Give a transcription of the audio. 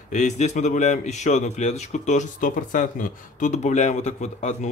И здесь мы добавляем еще одну клеточку, тоже стопроцентную. Тут добавляем вот так вот одну.